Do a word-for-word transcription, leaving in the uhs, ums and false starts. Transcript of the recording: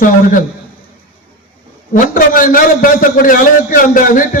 அவர்கள் ஒன்றரை மணி நேரம் பேசக்கூடிய அளவுக்கு அந்த வீட்டில்.